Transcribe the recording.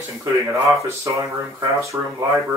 Including an office, sewing room, crafts room, library.